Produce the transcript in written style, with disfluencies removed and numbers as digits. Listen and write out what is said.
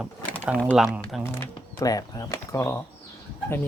ทั้งลำทั้งแกลบนะครับ ก็ ไม่มี